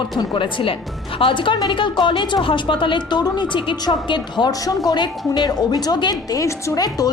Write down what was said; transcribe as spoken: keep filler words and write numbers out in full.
সমর্থন করেছিলেন। RG Kar medical college ও হাসপাতালের তরুণী চিকিৎসককে ধর্ষণ করে খুনের অভিযোগে দেশ জুড়ে।